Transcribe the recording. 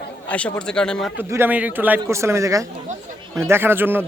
আইসা পড়ছে, কারণ আমি মাত্র 2টা মিনিট একটু লাইভ করছিলাম এই জায়গায়, মানে দেখার জন্য।